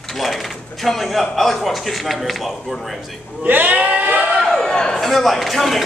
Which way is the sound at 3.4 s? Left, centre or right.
Right.